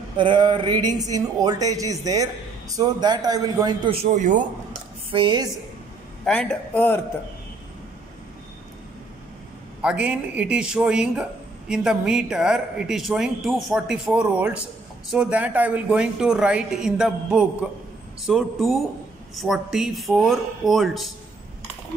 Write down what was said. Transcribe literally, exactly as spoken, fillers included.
uh, readings in voltage is there. So that I will going to show you phase and earth. Again it is showing in the meter, it is showing two forty-four volts. So that I will going to write in the book. So two forty-four volts.